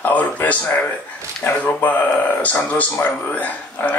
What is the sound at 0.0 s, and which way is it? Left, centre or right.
A man's voice, centre.